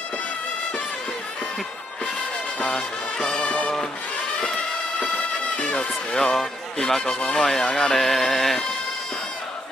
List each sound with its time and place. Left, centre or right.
2.6 s music: centre
5.7 s speech: centre
7.9 s music: centre